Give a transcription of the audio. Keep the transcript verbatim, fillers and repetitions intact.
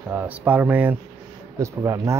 Uh, Spider-Man, this for about nine.